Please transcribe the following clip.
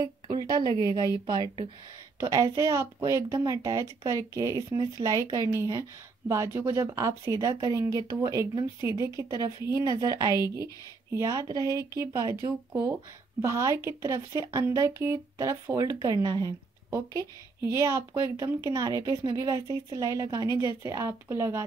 उल्टा लगेगा ये पार्ट। तो ऐसे आपको एकदम अटैच करके इसमें सिलाई करनी है। बाजू को जब आप सीधा करेंगे तो वो एकदम सीधे की तरफ ही नज़र आएगी। याद रहे कि बाजू को बाहर की तरफ से अंदर की तरफ फोल्ड करना है। ओके, ये आपको एकदम किनारे पे इसमें भी वैसे ही सिलाई लगानी है जैसे आपको लगा।